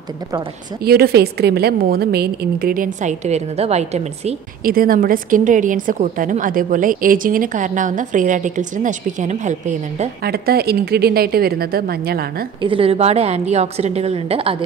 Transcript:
Products. ഈ ഒരു face ക്രീമിലെ മൂന്ന് മെയിൻ ഇൻഗ്രീഡിയൻസ് ആയിട്ട് വരുന്നത് വൈറ്റമിൻ സി. ഇത് നമ്മുടെ സ്കിൻ റേഡിയൻസ് കൂട്ടാനും അതേപോലെ ഏജിങ്ങിന് കാരണമാവുന്ന ഫ്രീ റാഡിക്കൽസിനെ നശിപ്പിക്കാനും ഹെൽപ്പ് ചെയ്യുന്നുണ്ട്. അടുത്ത ഇൻഗ്രീഡിയന്റ് ആയിട്ട് വരുന്നത് മഞ്ഞളാണ്. ഇതിലൊരുപാട് ആന്റി ഓക്സിഡന്റുകളുണ്ട്.